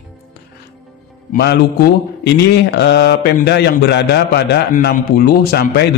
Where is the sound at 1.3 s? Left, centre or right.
Left.